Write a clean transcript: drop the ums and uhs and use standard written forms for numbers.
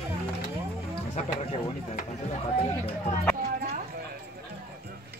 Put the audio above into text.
Esa perra qué bonita, de panza la pata le quedó corta.